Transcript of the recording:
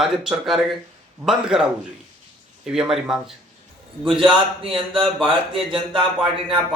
ભાજપ સરકારે બંધ કરાવવું જોઈએ એવી અમારી માંગ છે. ગુજરાતની અંદર ભારતીય જનતા પાર્ટીના.